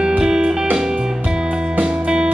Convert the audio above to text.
(no speech)